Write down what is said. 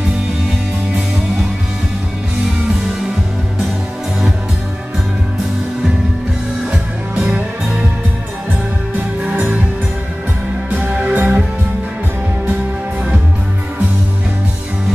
(no speech)